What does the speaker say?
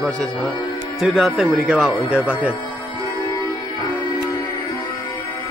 Watch this, minute. Do that thing when you go out and go back in.